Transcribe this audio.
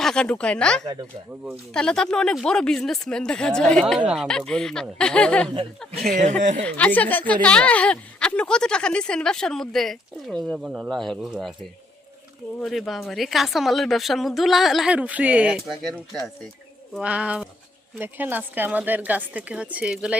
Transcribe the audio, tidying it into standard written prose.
ঢাকা ঢুকায় না? তাহলে তো আপনি অনেক বড় বিজনেসম্যান দেখা যায়। না, আমরা গরিব মানুষ। আচ্ছা কাকা, আপনি কত টাকা নিছেন ব্যবসার মধ্যে? লাহের উপরে আছে। ওরে বাবা রে, কাঁচামালের ব্যবসার মধ্যে লাহের উপরে। 1 লাখের উপরে আছে। ওয়াও, দেখেন আজকে আমাদের গাছ থেকে হচ্ছে এগুলা।